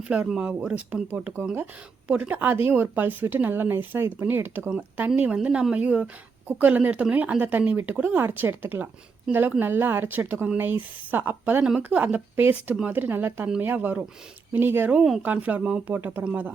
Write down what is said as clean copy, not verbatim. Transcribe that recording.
Cornflour மாவு ஒரு spoon போட்டுக்கோங்க. போட்டுட்டு அதையும் ஒரு பல்ஸ் விட்டு நல்லா நைஸாக இது பண்ணி எடுத்துக்கோங்க. தண்ணி வந்து நம்ம குக்கர்லேருந்து எடுத்தோம் இல்லைங்களா, அந்த தண்ணி விட்டு கூட அரைச்சி எடுத்துக்கலாம். இந்த அளவுக்கு நல்லா அரைச்சி எடுத்துக்கோங்க நைஸாக. அப்போ தான் நமக்கு அந்த பேஸ்ட்டு மாதிரி நல்லா தன்மையாக வரும். வினிகரும் கார்ன்ஃப்ளவர் மாவும் போட்ட அப்புறமா தான்.